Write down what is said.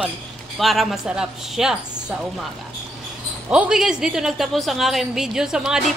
Para masarap siya sa umaga. Okay guys, dito nagtapos ang aking video. Sa mga di